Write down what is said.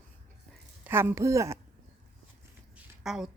ทำเพื่อ เอา